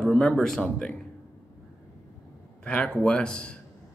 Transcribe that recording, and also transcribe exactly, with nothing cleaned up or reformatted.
Remember something. Pac West.